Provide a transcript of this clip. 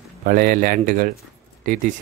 பழைய லேண்டுகள், டிடிசி.